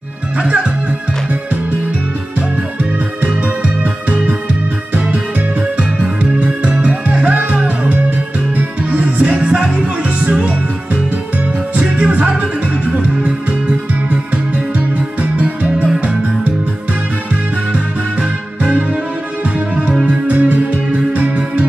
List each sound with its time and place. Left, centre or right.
0.4 s speech: right
3.3 s music: right
6.4 s music: right
11.8 s music: right
18.6 s music: right